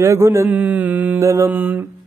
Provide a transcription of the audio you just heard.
रघुनंदनम।